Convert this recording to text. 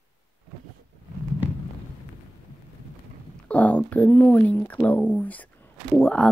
Oh, good morning, clothes. What